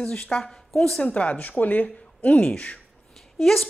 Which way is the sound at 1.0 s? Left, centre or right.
Left.